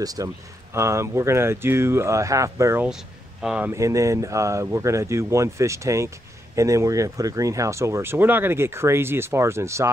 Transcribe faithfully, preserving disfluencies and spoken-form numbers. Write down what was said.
System. Um, we're gonna do uh, half barrels, um, and then uh, we're gonna do one fish tank, and then we're gonna put a greenhouse over it. So we're not gonna get crazy as far as in size.